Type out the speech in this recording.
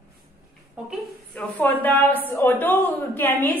Okay, so for the autogamy.